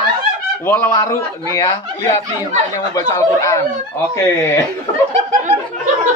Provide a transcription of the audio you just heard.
Wolowaru nih ya. Lihat nih emaknya mau baca Al-Quran. Oke.